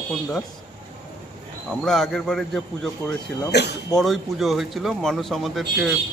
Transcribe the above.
তপন দাস। আমরা আগের বারে যে পুজো করেছিলাম, বড়ই পুজো হয়েছিল, মানুষ আমাদেরকে।